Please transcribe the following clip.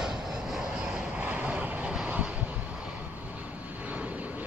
(no speech)